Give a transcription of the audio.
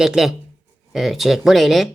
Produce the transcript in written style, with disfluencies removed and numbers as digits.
Çilekli. Evet, çilek bu neyle?